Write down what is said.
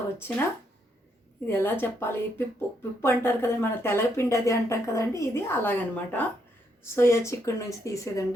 వచ్చిన ఇది ఎలా చెప్పాలి, పిప్పు అంటారు కదండి, మన తెల్లపిండి అది అంటాం కదండి, ఇది అలాగనమాట. సోయా చిక్కుడు నుంచి తీసేదండి.